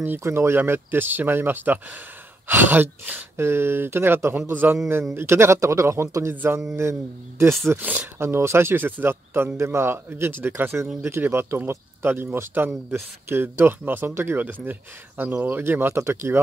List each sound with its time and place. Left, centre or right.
0.2 s speech: right
6.3 s speech: right
6.8 s speech: right
7.7 s speech: centre
8.2 s speech: right